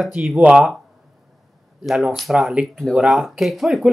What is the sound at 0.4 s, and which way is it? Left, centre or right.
Speech, centre.